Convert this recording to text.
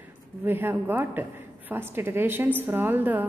We have got first iterations for all the